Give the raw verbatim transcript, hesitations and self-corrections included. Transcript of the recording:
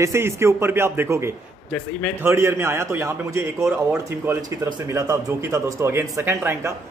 जैसे इसके ऊपर भी आप देखोगे, जैसे ही मैं थर्ड ईयर में आया तो यहाँ पे मुझे एक और award theme college की तरफ से मिला था, जो कि था दोस्तों again second rank का।